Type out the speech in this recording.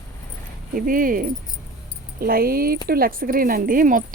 ఇది light Lux green అండి. మొత్తం.